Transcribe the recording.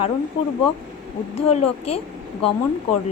ধারণপূর্বক ঊর্ধ্বলোকে গমন করল।